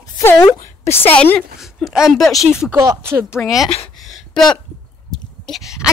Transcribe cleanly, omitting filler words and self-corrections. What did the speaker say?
Full percent, but she forgot to bring it. But.